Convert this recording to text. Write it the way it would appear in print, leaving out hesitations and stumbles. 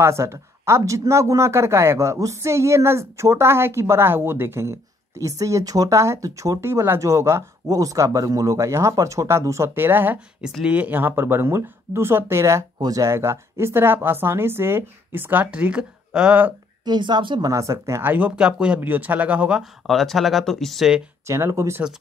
62। अब जितना गुना करके आएगा उससे ये न छोटा है कि बड़ा है वो देखेंगे, तो इससे ये छोटा है तो छोटी वाला जो होगा वो उसका वर्गमूल होगा। यहाँ पर छोटा 213 है इसलिए यहाँ पर वर्गमूल 213 हो जाएगा। इस तरह आप आसानी से इसका ट्रिक के हिसाब से बना सकते हैं। I hope कि आपको यह वीडियो अच्छा लगा होगा और अच्छा लगा तो इससे चैनल को भी सब्सक्राइब।